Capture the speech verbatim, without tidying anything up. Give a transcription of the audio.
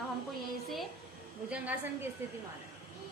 अब हमको यहीं से भुजंगासन की स्थिति में आना है।